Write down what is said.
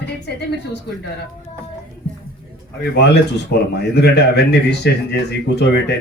అయితే మీరు చూసుకుంటారా? అవి వాళ్ళే చూసుకోవాలమ్మా, ఎందుకంటే అవన్నీ రిజిస్ట్రేషన్ చేసి కూర్చోబెట్టి.